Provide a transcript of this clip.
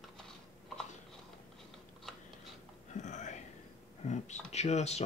Oops, just